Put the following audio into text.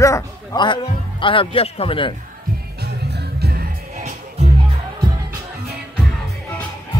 Yeah, I have guests coming in.